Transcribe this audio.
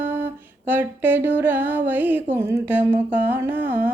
కట్టెదురా వైకుంఠము కానా.